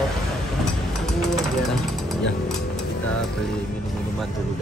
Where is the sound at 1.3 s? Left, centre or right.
Centre.